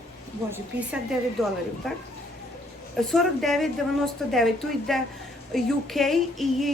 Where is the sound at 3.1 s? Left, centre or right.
Centre.